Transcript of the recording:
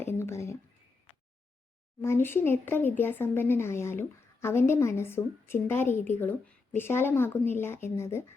എന്ന് പറയാം. മനുഷ്യൻ എത്ര വിദ്യാസമ്പന്നനായാലും അവന്റെ മനസ്സും ചിന്താരീതികളും വിശാലമാകുന്നില്ല എന്നത്.